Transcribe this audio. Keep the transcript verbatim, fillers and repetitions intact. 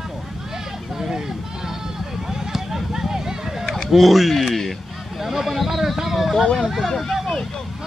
Uy. Ya no, Panamá, regresamos. Todo bueno, regresamos.